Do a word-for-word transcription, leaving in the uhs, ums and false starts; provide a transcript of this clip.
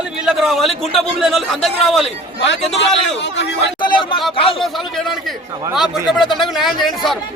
వీళ్ళకి రావాలి, గుంట భూమి లేని వాళ్ళకి అందరికి రావాలి. వాళ్ళకి ఎందుకు రాలేదు? వాళ్ళకి లేరు, మాకు కాదు. సాల్వ్ చేయడానికి మా బుర్కపేట తండకు న్యాయం చేయండి సార్.